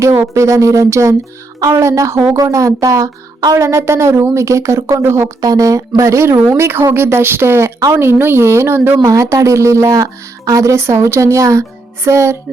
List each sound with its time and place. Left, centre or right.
0.3 s speech: right
5.4 s speech: right
6.0 s a woman's voice: right
9.0 s speech: right